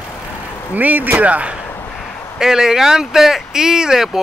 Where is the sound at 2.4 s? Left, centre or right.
Centre.